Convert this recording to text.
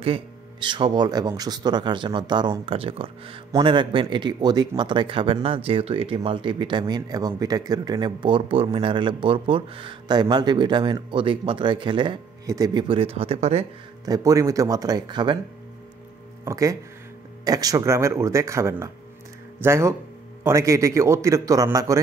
সবল এবং সুস্থ রাখার জন্য দারুণ কার্যকর। মনে রাখবেন, এটি অধিক মাত্রায় খাবেন না, যেহেতু এটি মাল্টিভিটামিন এবং বিটা ক্যারোটিনে ভরপুর, মিনারেলে ভরপুর। তাই মাল্টিভিটামিন অধিক মাত্রায় খেলে হিতে বিপরীত হতে পারে, তাই পরিমিত মাত্রায় খাবেন। ওকে, 100 গ্রামের ঊর্ধ্বে খাবেন না। যাই হোক, অনেকে এটিকে অতিরিক্ত রান্না করে।